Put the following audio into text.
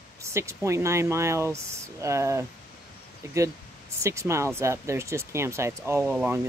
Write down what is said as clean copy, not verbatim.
6.9 miles, a good 6 miles up. There's just campsites all along.